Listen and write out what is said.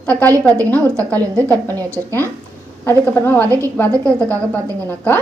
தக்காளி பார்த்திங்கன்னா ஒரு தக்காளி வந்து கட் பண்ணி வச்சுருக்கேன். அதுக்கப்புறமா வதக்கிறதுக்காக பார்த்தீங்கன்னாக்கா.